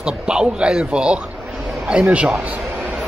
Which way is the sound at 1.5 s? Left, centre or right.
Centre.